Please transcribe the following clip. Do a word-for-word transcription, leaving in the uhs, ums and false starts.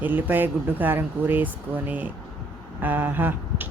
ఎల్లిపాయ గుడ్డు కారం కూర వేసుకొని ఆహా.